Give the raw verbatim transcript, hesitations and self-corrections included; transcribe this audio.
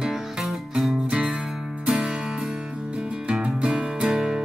(no speech)